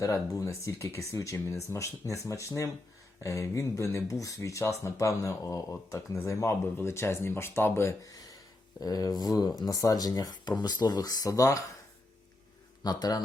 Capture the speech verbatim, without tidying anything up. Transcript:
Терет був настільки кислючим і несмачним, він би не був в свій час, напевне, о, от так не займав би величезні масштаби в насадженнях в промислових садах на теренах.